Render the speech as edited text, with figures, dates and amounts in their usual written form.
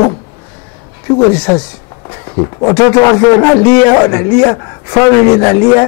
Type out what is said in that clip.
Pigwa risasi. Watoto wake wanalia, wanalia, family inalia.